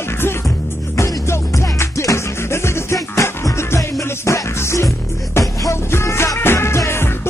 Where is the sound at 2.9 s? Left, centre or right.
Left.